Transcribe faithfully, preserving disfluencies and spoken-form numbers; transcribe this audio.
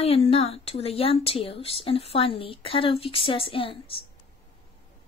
Tie a knot with the yarn tails and finally cut off excess ends.